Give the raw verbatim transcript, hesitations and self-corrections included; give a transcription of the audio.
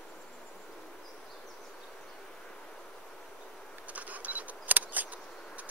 (no speech)